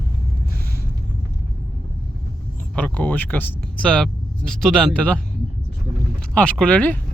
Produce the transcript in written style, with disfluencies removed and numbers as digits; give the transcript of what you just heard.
Парковочка. Це студенти, так? Да? Ні, це школярі. А, школярі?